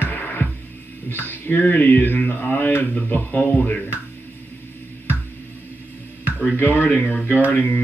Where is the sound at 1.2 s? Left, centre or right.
Left.